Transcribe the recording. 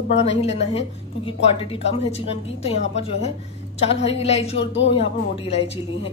बड़ा नहीं लेना है क्योंकि क्वांटिटी कम है चिकन की। तो यहाँ पर जो है 4 हरी इलायची और 2 यहाँ पर मोटी इलायची ली है।